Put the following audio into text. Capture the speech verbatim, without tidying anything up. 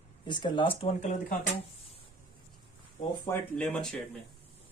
इसका last one colour दिखाता हूँ, of white lemon shade में।